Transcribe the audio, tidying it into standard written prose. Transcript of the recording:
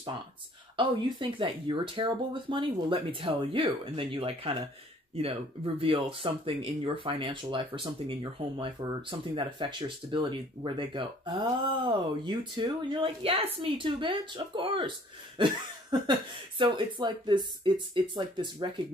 Response. Oh, you think that you're terrible with money? Well, let me tell you. And then you like kind of, you know, reveal something in your financial life or something in your home life or something that affects your stability where they go, oh, you too? And you're like, yes, me too, bitch. Of course. So it's like this, it's like this recognition.